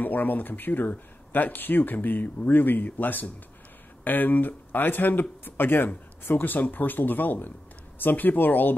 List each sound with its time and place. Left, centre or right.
0.0 s speech: left